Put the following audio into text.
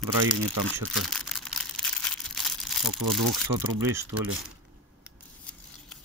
В районе там что-то около 200 рублей, что ли.